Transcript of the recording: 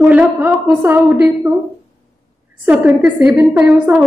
Wala pa akong sahod dito. Sa 27 pa yung sahod.